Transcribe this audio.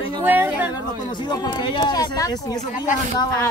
Haberlo conocido porque ella en esos días andaba.